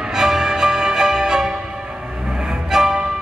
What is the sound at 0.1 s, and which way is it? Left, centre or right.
Music, centre.